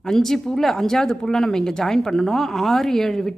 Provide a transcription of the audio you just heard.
5 பூவில் அஞ்சாவது பூவில் நம்ம இங்கே ஜாயின் பண்ணணும். 6 7 விட்டு.